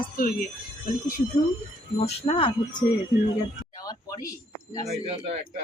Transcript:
ইয়ে মানে কি শুধু মশলা আর হচ্ছে ভিনেগার। দেওয়ার পরেই। এটা তো একটা।